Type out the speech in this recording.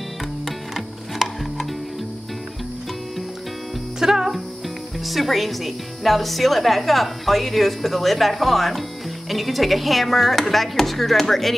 Ta-da! Super easy. Now to seal it back up, all you do is put the lid back on, and you can take a hammer, the back of your screwdriver, any.